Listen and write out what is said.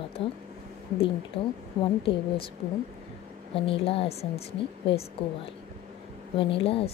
తర్వాత దీంట్లో 1 table spoon vanilla ఎసెన్స్ని వేసుకోవాలి. వెనీలా.